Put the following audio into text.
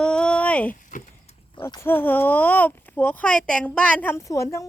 ย โอ้โห ผัวค่อยแต่งบ้านทำสวนทั้ง